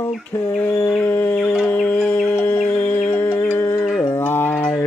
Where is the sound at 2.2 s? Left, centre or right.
Centre.